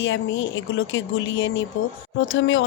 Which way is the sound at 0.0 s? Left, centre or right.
Left.